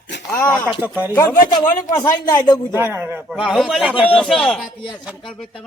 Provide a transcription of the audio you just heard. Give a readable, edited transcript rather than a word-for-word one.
તાકાત તો ખરી હો. ગણપત તમારે પસાઈ ના દઉં. ના, ના, ના, પણ બાહુબલી જેવો છે. યાર શંકરભાઈ.